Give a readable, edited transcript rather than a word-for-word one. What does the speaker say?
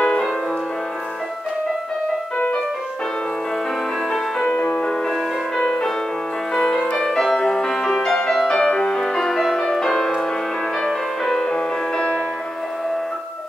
(no speech)